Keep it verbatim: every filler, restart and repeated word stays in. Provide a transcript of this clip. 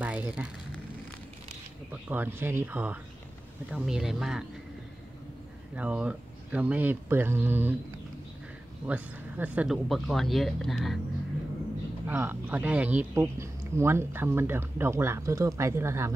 ใบเห็นนะ อุปกรณ์แค่นี้พอ ไม่ต้องมีอะไรมาก เราเราไม่เปลือง วัสดุอุปกรณ์เยอะนะคะ ก็พอได้อย่างนี้ปุ๊บม้วนทำมันดอกดอกกุหลาบทั่วๆไปที่เราทำ